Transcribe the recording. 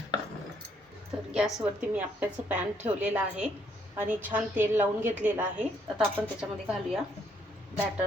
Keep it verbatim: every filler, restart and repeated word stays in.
तर गॅसवरती मी आप्प्याचं पॅन ठेवलेलं आहे आणि छान तेल लावून घेतलेलं आहे. आता आपण त्याच्यामध्ये घालूया बॅटर.